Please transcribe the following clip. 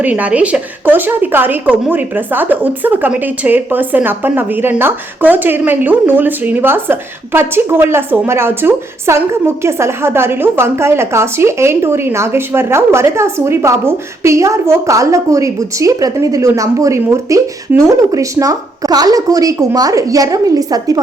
నరేష్, కోశాధికారి కొమ్మూరి ప్రసాద్, ఉత్సవ committee chairperson Appanna Veeranna, కో చైర్మన్లు నూలు శ్రీనివాస్, పచ్చిగోళ్ల సోమరాజు, సంఘ ముఖ్య సలహాదారులు వంకాయల కాశీ, ఏంటూరి నాగేశ్వరరావు, వరద సూరిబాబు, పిఆర్ఓ కాళ్ళకూరి బుచ్చి, ప్రతినిధులు నంబూరి మూర్తి, నూలు కృష్ణ, కాళ్ళకూరి కుమార్, ఎర్రమిల్లి సత్యబాబు.